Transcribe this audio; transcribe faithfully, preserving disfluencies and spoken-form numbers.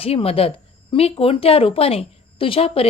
मदत मी कोणत्या रूपाने तुझ्यापर्यंत.